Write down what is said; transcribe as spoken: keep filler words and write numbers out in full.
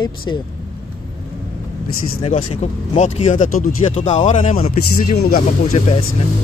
Aí pra você. Esses negocinho aqui. Moto que anda todo dia, toda hora, né, mano? Precisa de um lugar pra pôr o G P S, né?